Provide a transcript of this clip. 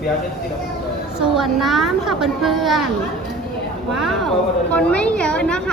สวนน้ำค่ะเพื่อนๆ ว้าว คนไม่เยอะนะคะ